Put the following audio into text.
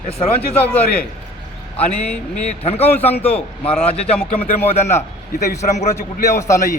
हे सर्वांची जबाबदारी आहे. आणि मी ठणकावून सांगतो राज्याच्या मुख्यमंत्री महोदयांना, इथे विश्रामगृहाची कुठली अवस्था नाही.